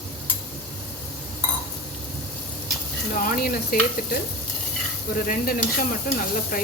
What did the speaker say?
இந்த ஆனியனை சேர்த்துட்டு ஒரு 2 நிமிஷம் மட்டும் நல்லா ஃப்ரை.